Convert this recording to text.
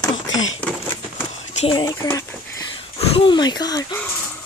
Okay. TNA crap. Oh my god.